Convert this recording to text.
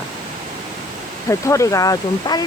배터리가 좀 빨리.